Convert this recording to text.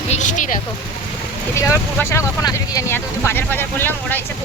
বৃষ্টি দেখো, এদিকে আবার পূর্বাশারা কখন আসবে কি জানি। এত কিছু বাজার ফাজার করলাম, ওরা এসে।